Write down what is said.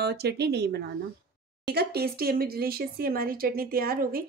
चटनी नहीं बनाना। ठीक है, टेस्टी यम्मी delicious सी हमारी चटनी तैयार हो गई।